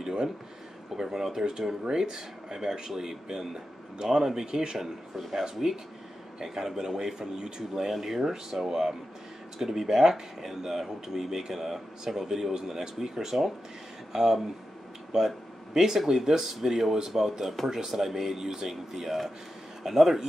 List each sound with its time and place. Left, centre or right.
0.9 s speech: centre
7.9 s speech: centre